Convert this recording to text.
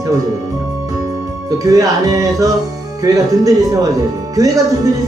세워지거든요. 또 교회 안에서 교회가 든든히 세워져야 돼요. 교회가 든든히.